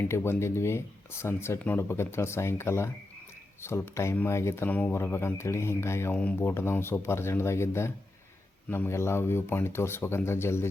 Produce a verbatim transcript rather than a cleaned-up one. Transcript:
ಪಾಯಿಂಟಿಗೆ ಬಂದಿದ್ವಿ ಸನ್ಸೆಟ್ ನೋಡ್ಬೇಕಂತೇಳಿ. ಸಾಯಂಕಾಲ ಸ್ವಲ್ಪ ಟೈಮ್ ಆಗಿತ್ತು ನಮಗೆ ಬರ್ಬೇಕಂತೇಳಿ. ಹಿಂಗಾಗಿ ಅವನು ಬೋಟ್ದವ ಸ್ವಲ್ಪ ಅರ್ಜೆಂಟ್ದಾಗಿದ್ದ, ನಮಗೆಲ್ಲ ವ್ಯೂ ಪಾಯಿಂಟ್ ತೋರಿಸ್ಬೇಕಂತ ಜಲ್ದಿ.